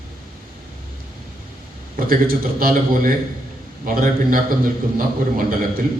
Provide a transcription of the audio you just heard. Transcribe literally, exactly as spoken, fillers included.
പ്രത്യേകിച്ച് തൃത്താല പോലെ വളരെ പിന്നാക്കം നിൽക്കുന്ന ഒരു മണ്ഡലത്തിൽ.